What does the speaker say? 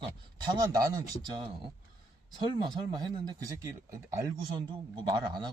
그러니까 당한 나는 진짜 설마 설마 했는데 그 새끼 알고선도 뭐 말을 안 하고.